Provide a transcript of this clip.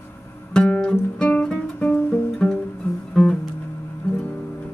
(no speech)